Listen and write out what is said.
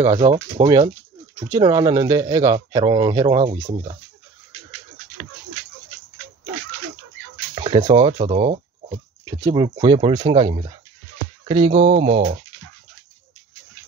가서 보면 죽지는 않았는데 애가 해롱해롱 하고 있습니다. 그래서 저도 곧 볏짚을 구해 볼 생각입니다. 그리고 뭐.